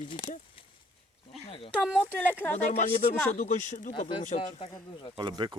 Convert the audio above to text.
Widzicie? Tam motylek lata, Bo normalnie by musiał długo, długo by musiał. Taka duża. Ale byku.